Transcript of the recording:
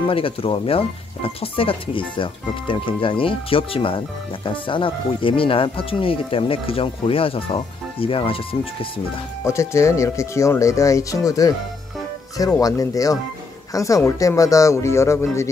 한 마리가 들어오면 약간 텃세 같은 게 있어요. 그렇기 때문에 굉장히 귀엽지만 약간 싸납고 예민한 파충류이기 때문에 그 점 고려하셔서 입양하셨으면 좋겠습니다. 어쨌든 이렇게 귀여운 레드아이 친구들 새로 왔는데요. 항상 올 때마다 우리 여러분들이